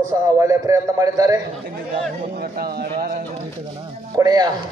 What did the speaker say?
ಸಹ ಒಳ್ಳೆಯ ಪ್ರಯತ್ನ ಮಾಡಿದ್ದಾರೆ. ಕೊನೆಯ.